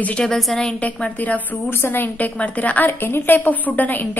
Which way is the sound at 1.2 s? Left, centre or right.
Left.